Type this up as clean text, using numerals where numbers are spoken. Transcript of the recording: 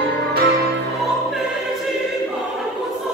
겁내지 말고.